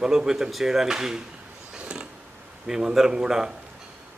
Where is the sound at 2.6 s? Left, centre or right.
Centre.